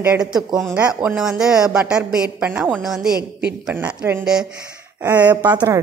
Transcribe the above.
எடுத்துக்கோங்க. ஒன்று வந்து பட்டர் பீட் பண்ண, ஒன்று வந்து எக் பீட் பண்ண, ரெண்டு பாத்திரம்.